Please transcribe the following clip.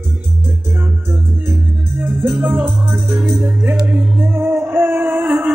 We got to sing in the alone, every day.